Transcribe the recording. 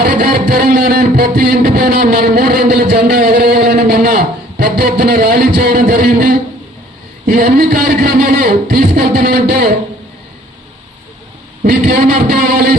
హర్ ఘర్ తిరంగా ప్రతి ఇంటి పైన మన 3 రంగుల జెండా ఎగరేయాలని మొన్న పెద్ద ఎత్తున ర్యాలీ చేయడం జరిగింది. ఈ అన్ని కార్యక్రమాలు తీసుకెళ్తున్నామంటే మీకేమర్థం అవ్వాలి?